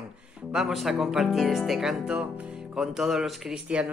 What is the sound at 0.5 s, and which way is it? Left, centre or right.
Speech, centre.